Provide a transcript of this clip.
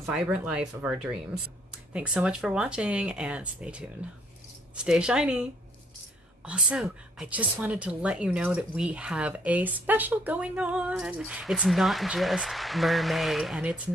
Vibrant life of our dreams. Thanks so much for watching and stay tuned. Stay shiny. Also, I just wanted to let you know that we have a special going on. It's not just MerMay and it's